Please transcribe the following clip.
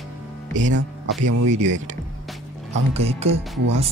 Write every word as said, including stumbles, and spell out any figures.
එහෙනම් අපි යමු වීඩියෝ එකට. අංක එක.